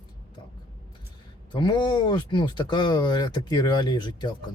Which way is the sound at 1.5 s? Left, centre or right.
Centre.